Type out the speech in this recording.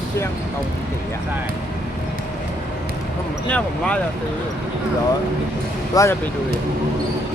เชียงตรงสีอะ ใช่ ผมเนี่ยผมว่าจะซื้ออยู่เดี๋ยว ว่าจะไปดูอยู่